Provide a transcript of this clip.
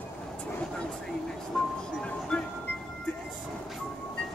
2013, next level shit. That shit.